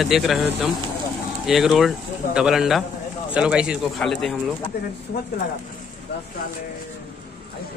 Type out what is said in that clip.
देख रहे हो एकदम egg roll double अंडा। चलो गाइस इसको खा लेते हैं हम लोग।